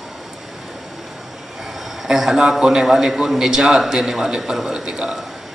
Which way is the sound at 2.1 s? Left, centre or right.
Centre.